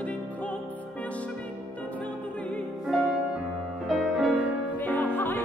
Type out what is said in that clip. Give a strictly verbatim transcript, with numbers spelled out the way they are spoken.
Den Kopf mir schwindend verdrehn. Wer